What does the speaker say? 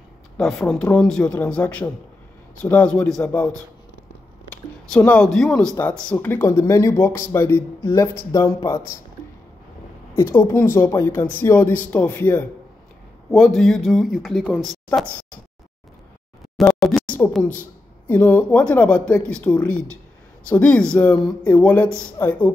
that front runs your transaction. So that's what it's about. So now, do you want to start? So click on the menu box by the left down part. It opens up and you can see all this stuff here. What do you do? You click on start. Now this opens. You know, one thing about tech is to read. So this is a wallet I opened.